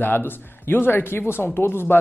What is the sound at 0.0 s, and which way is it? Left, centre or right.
Speech, left.